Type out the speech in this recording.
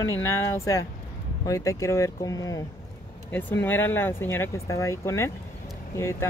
Ni nada, o sea, ahorita quiero ver cómo es su nuera, la señora que estaba ahí con él. Y ahorita.